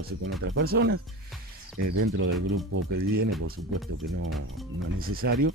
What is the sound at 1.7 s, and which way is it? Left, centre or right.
Speech, right.